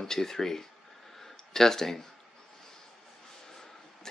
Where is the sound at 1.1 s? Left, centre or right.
Centre.